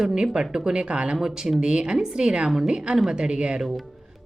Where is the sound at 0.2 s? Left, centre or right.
Right.